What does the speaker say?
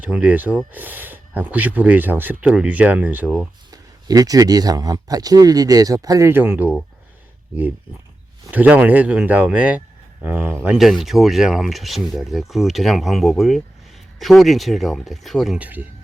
정도에서 한 90% 이상 습도를 유지하면서 일주일 이상 한 7일에서 8일 정도 저장을 해둔 다음에 완전 겨울 저장을 하면 좋습니다. 그래서 그 저장 방법을 curing 처리라고 합니다. Curing 처리.